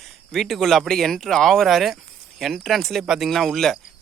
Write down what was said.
வீட்டுக்குள்ளே அப்படியே என்ட்ரு ஆகுறாரு. என்ட்ரன்ஸ்லேயே பார்த்தீங்கன்னா உள்ள.